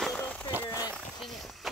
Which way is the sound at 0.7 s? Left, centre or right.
Right.